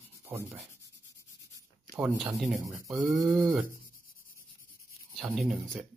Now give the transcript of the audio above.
พ่นไป พ่นชั้นที่หนึ่งไปปื๊ด ชั้นที่หนึ่งเสร็จ